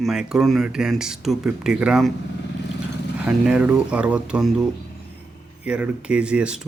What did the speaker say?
Micronutrients 250 gram, 12 61 2 ಕೆಜಿಯಷ್ಟು.